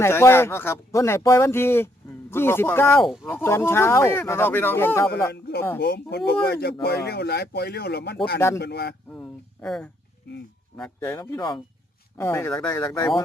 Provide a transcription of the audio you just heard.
ให้ปล่อย ใจยากเนาะครับ เพิ่นให้ปล่อยวันที่ 29 ตอนเช้า เนาะพี่น้อง เปลี่ยนข่าวไปแล้ว ครับผมเพิ่นบอกว่าจะปล่อยเร็วหลายปล่อยเร็วแล้วมัน กดดัน อั้นเพิ่นว่า เออ หนักใจนะพี่น้อง เออ ได้ก็อยากได้ก็อยากได้